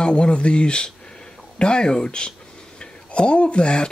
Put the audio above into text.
One of these diodes. All of that.